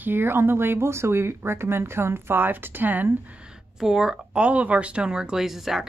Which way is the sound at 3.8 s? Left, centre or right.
Centre.